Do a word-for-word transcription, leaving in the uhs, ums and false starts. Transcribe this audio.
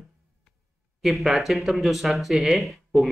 के प्राचीनतम जो साक्ष्य है वो।